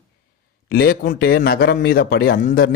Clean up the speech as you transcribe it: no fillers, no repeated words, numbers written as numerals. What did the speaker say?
లేకుంటే నగరం మీద పడి అందరినీ.